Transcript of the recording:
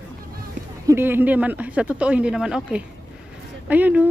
Hindi man, sa totoo hindi naman okay. Ayun oh.